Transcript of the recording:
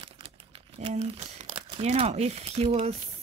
And you know, if he was